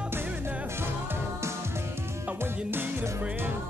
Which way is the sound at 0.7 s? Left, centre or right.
Right.